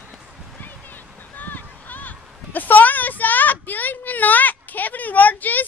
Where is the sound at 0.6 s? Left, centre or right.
Left.